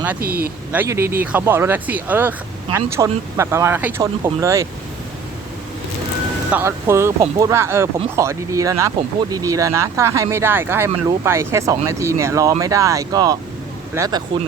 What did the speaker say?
นาที แล้วอยู่ดีๆเขาบอกรถแท็กซี่เอองั้นชนแบบประมาณให้ชนผมเลย ตอนคือผมพูดว่าเออผมขอดีๆแล้วนะ ผมพูดดีๆแล้วนะ ถ้าให้ไม่ได้ก็ให้มันรู้ไปแค่2 นาทีเนี่ยรอไม่ได้ก็ แล้วแต่คุณ